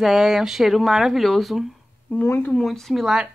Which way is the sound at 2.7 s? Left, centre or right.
Centre.